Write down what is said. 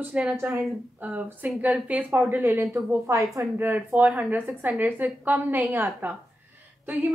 कुछ लेना चाहें, single face powder ले लें तो वो 500, 400, 600 से कम नहीं आता। तो ये।